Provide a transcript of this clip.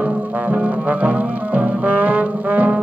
(no speech)